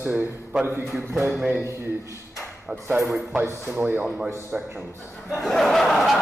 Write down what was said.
Too, but if you compared me and Huge, I'd say we'd place similarly on most spectrums.